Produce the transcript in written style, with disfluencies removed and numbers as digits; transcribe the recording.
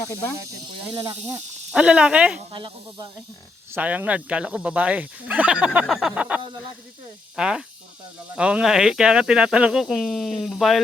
Lalaki ba? Ay, lalaki nga. Ah, lalaki? Akala ko babae. Sayang Nard, kala ko babae. Ha? Oo nga eh, kaya nga tinatanong ko kung babae.